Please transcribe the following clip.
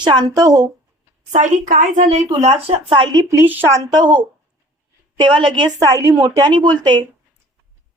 शांत हो. सायली, काय झालंय तुला? सायली, प्लीज शांत हो. तेव्हा लगेच सायली मोठ्याने बोलते.